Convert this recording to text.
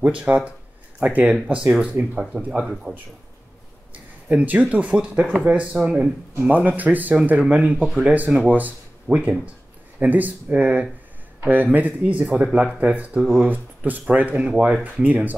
Which had, again, a serious impact on the agriculture. And due to food deprivation and malnutrition, the remaining population was weakened. And this made it easy for the Black Death to spread and wipe millions.